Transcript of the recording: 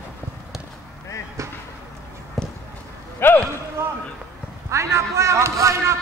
Go! Hai înapoi, amândoi, înapoi!